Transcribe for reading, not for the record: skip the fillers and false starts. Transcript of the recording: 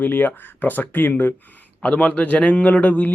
വലിയ പ്രസക്തിയുണ്ട്. അതുപോലെ തന്നെ ജനങ്ങളുടെ വലിയ